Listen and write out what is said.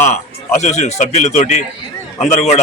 Association సభ్యులతోటి అందరూ కూడా.